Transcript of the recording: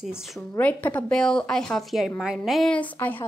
This red pepper bell. I have here mayonnaise. I have